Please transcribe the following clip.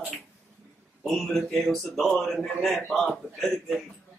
उम्र के उस दौर में मैं पाप कर गई।